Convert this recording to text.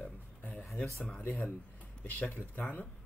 هنرسم عليها الشكل بتاعنا.